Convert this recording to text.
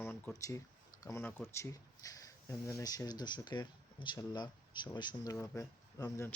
কামনা করছি। রমজানের শেষ দশকে ইনশাল্লাহ সবাই সুন্দরভাবে রমজান।